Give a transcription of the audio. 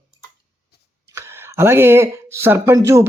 అలాగే సర్పంచ్, ఉప